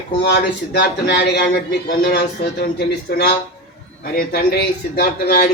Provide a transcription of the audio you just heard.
కుమారుడు సిద్ధార్థ నాయుడు గారిని బట్టి మీకు వందనాలు స్తోత్రం చెల్లిస్తున్నా. మరి తండ్రి సిద్ధార్థ నాయుడు.